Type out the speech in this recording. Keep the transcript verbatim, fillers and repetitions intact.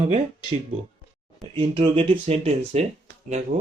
শিখব। ইন্টারোগেটিভ সেন্টেন্সে দেখো।